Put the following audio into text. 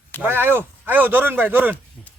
ভাই, আয়ো, আয়ো, ধরুন ভাই, ধরুন।